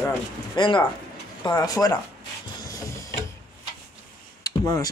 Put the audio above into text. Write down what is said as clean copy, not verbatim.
Venga, para afuera. Vamos.